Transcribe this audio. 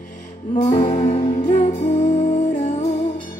Mandragora.